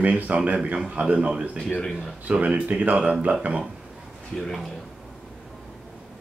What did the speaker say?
Veins down there become hardened, all these things. Tearing. So when you take it out, blood come out. Tearing, yeah.